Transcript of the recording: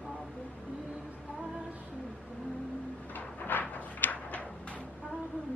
All the things I should have done. I will.